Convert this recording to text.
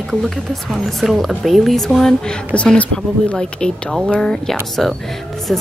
Look at this one, this little Bailey's one. This one is probably like $1. Yeah, so this is